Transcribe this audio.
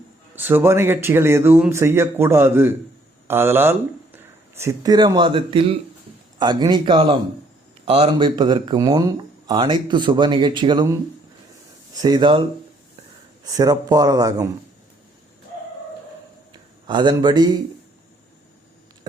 சுப நிகழ்ச்சிகள் எதுவும் செய்யக்கூடாது. ஆதலால் சித்திரை மாதத்தில் அக்னி காலம் ஆரம்பிப்பதற்கு முன் அனைத்து சுப நிகழ்ச்சிகளும் செய்தால் சிறப்பானதாகும். அதன்படி.